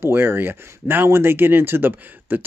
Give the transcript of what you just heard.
area. Now when they get into the